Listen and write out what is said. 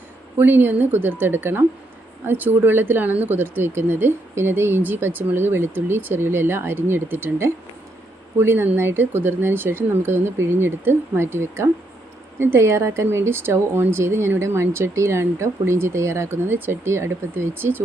പുളി ഇനി ഒന്ന് കുതിർത്തെടുക്കണം. അത് ചൂടുവെള്ളത്തിലാണെന്ന് കുതിർത്ത് വെക്കുന്നത്. പിന്നെ അത് ഇഞ്ചി, പച്ചമുളക്, വെളുത്തുള്ളി, ചെറിയുള്ളി എല്ലാം അരിഞ്ഞെടുത്തിട്ടുണ്ട്. പുളി നന്നായിട്ട് കുതിർന്നതിന് ശേഷം നമുക്കതൊന്ന് പിഴിഞ്ഞെടുത്ത് മാറ്റി വെക്കാം. ഞാൻ തയ്യാറാക്കാൻ വേണ്ടി സ്റ്റൗ ഓൺ ചെയ്ത് ഞാനിവിടെ മൺചട്ടിയിലാണ് കേട്ടോ പുളിയിഞ്ചി തയ്യാറാക്കുന്നത്. ചട്ടി അടുപ്പത്ത് വെച്ച്.